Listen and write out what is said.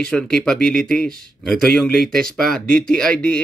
Capabilities. Ito yung latest pa, DTIDA.